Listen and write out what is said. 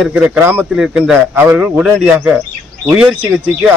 இருக்கிற கிராமத்தில் இருக்கின்ற அவர்கள் உடனடியாக உயர் சிகிச்சைக்கு.